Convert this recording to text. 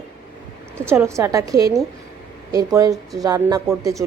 তো চলো চাটা খেয়ে নিই, এরপরে রান্না করতে চলে।